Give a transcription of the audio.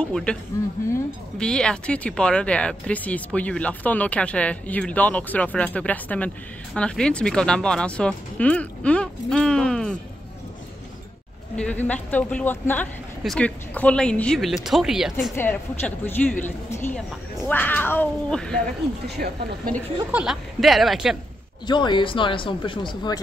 Bord. Vi äter ju typ bara det precis på julafton och kanske juldagen också då för att äta upp resten, men annars blir det inte så mycket av den varan så. Nu är vi mätta och belåtna. Nu ska vi kolla in jultorget. Tänkte säga det, fortsätta på jultema. Wow! Jag lär väl inte köpa något, men det är kul att kolla. Det är det verkligen. Jag är ju snarare en sån person som får verkligen